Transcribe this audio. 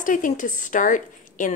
I think to start in